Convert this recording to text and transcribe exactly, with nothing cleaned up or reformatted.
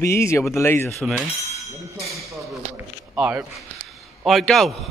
Be easier with the laser for me. Let me try from further away. Alright. Alright, go.